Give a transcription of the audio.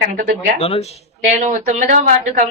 కనకదుర్గ. నేను 9వ వార్డు.